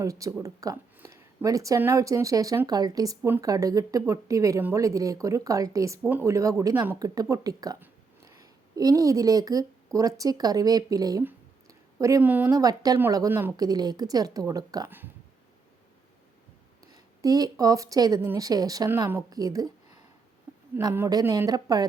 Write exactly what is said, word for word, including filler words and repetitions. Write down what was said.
ഒഴിച്ചു കൊടുക്കാം. വെളിച്ചെണ്ണ ഒഴിച്ചതിന് ശേഷം കാൽ ടീസ്പൂൺ കടുകിട്ട് പൊട്ടി വരുമ്പോൾ ഇതിലേക്കൊരു കാൽ ടീസ്പൂൺ ഉലുവ കൂടി നമുക്കിട്ട് പൊട്ടിക്കാം. ഇനി ഇതിലേക്ക് കുറച്ച് കറിവേപ്പിലയും ഒരു മൂന്ന് വറ്റൽ മുളകും നമുക്കിതിലേക്ക് ചേർത്ത് കൊടുക്കാം. തീ ഓഫ് ചെയ്തതിന് ശേഷം നമുക്കിത് നമ്മുടെ നേന്ത്രപ്പഴ.